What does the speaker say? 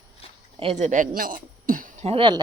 এই যে ব্যাগ নাও। হ্যাঁ।